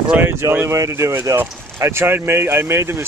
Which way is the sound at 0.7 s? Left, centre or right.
Right.